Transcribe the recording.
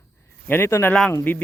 Ganito na lang.